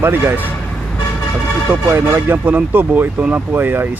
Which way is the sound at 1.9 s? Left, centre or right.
Right.